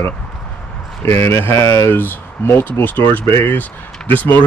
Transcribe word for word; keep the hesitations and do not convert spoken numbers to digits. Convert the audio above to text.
And it has multiple storage bays. This motor